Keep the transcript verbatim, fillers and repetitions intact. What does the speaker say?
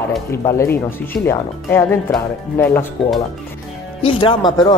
Il ballerino siciliano e ad entrare nella scuola. Il dramma però